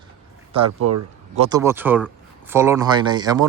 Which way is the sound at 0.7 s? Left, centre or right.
Right.